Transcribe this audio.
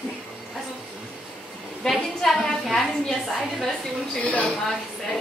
Also wer hinterher gerne mir seine Version schildern mag, sehr